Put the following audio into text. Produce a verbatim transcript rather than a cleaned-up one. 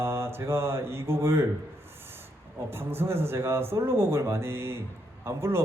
아, 제가 이 곡을 어, 방송에서 제가 솔로곡을 많이 안 불러.